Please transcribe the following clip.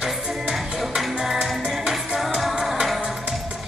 Just tonight he'll be mine, then he's gone.